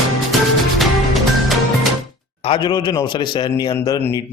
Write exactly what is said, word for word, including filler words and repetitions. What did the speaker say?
આજરોજ નવસારી શહેરની અંદર નીટ.